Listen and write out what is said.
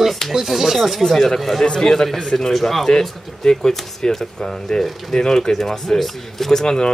こいつ自身はスピードアタッカーで、スピードアタッカーする能力があって、で、こいつスピードアタッカーなんで、で、能力で出ます。で、こいつまだ。